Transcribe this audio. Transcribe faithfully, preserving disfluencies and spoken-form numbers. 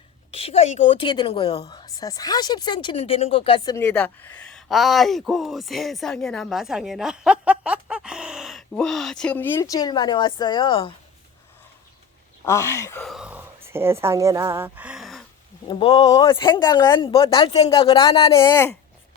키가 이거 어떻게 되는 거예요? 사십 센티미터는 되는 것 같습니다. 아이고 세상에나 마상에나. 와, 지금 일주일 만에 왔어요. 아이고 세상에나. 뭐 생강은 뭐 날 생각을 안 하네.